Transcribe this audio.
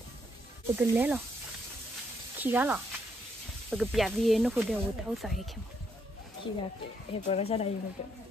ပကလဲၤလီၤ ခံဂၤလီၤ ပကပျးသံနိၣ်ဖိဒဲကဝီၤတၢ်အိၣ်သးခဲမး ခံဂၤ ဟဲကိးရၢဒၣ်ယံၤ